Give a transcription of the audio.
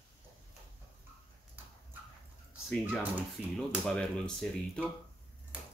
Stringiamo il filo dopo averlo inserito.